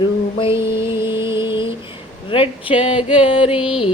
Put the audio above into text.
இரட்சகரே.